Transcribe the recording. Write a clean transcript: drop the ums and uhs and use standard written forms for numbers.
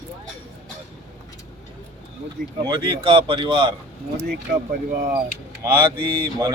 మోదీ కా పరివార్. మోదీ కా పరివార్. మాది.